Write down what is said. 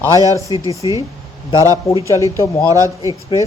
IRCTC দ্বারা পরিচালিত মহারাজ express.